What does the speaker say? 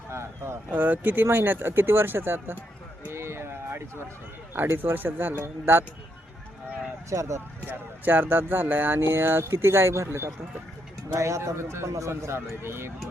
किती महिन्यात, किती वर्षाचा आहे आता? 2.5 वर्ष. 2.5 वर्षात झालंय. दात? चार दात. चार दात झालाय. आणि किती गाय भरलेत आता? गाय आता 50. चालू आहे एक.